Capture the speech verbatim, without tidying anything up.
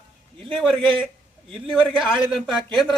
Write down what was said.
ಇಲ್ಲಿವರೆಗೆ ಇಲ್ಲಿವರೆಗೆ ಆಳಿದಂತಹ ಕೇಂದ್ರ.